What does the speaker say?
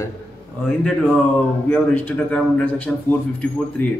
In that we have registered a crime under section 454 3.